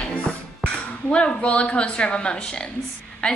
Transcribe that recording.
What a roller coaster of emotions. I